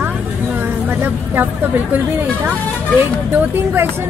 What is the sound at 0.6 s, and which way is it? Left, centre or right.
A woman's voice, right.